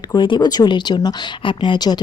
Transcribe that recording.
করে দিব ঝোলের জন্য। আপনারা যত